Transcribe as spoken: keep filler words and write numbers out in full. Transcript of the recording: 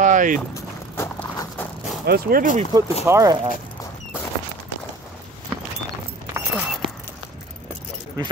That's where did we put the car at? We